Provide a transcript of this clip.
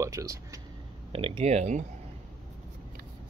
Clutches. And again,